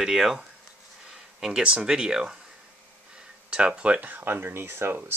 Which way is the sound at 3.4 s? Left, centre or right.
Centre.